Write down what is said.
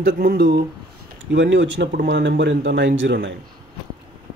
ఇంతకుముందు ఇవన్నీ వచ్చినప్పుడు మన నెంబర్ ఎంత? 909.